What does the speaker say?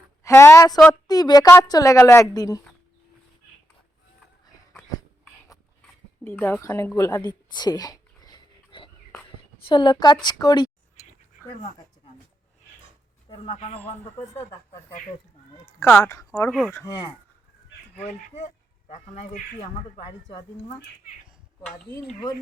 হ্যাঁ সত্যি বেকার চলে গেল একদিন। দিদা ওখানে গোলা দিচ্ছে, চলো কাজ করি। তেল মাখাচ্ছে কেন? তেল মাখানো বন্ধ করে দাও, ডাক্তার কাছে ওষুধ আনো। কার অর্ঘর? হ্যাঁ বলছে। তখন আমি বলছি আমাদের বাড়ি কদিন মা কদিন ভোর।